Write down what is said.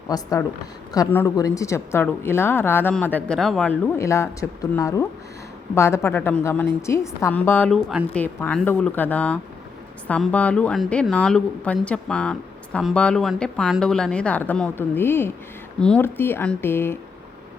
వస్తాడు. కర్ణుడు గురించి చెప్తాడు. ఇలా రాధమ్మ దగ్గర వాళ్ళు ఇలా చెప్తున్నారు. బాధపడటం గమనించి స్తంభాలు అంటే పాండవులు కదా, స్తంభాలు అంటే నాలుగు స్తంభాలు అంటే పాండవులు అనేది అర్థమవుతుంది. మూర్తి అంటే.